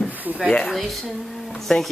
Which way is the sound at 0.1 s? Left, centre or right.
Right.